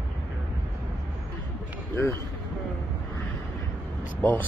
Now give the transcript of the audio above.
Yeah. It's boss.